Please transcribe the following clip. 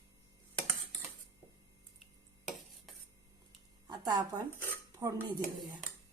आता आपण फोडणी देऊया.